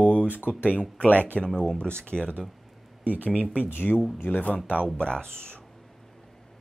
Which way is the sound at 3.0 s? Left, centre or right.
Right.